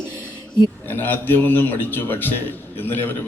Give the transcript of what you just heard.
ഞാൻ ആദ്യമൊന്നും മടിച്ചു, പക്ഷേ ഇന്നലെ അവർ.